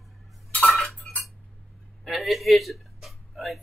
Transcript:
And here's, I